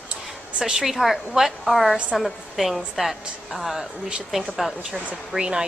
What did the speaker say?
So Sridhar, what are some of the things that we should think about in terms of green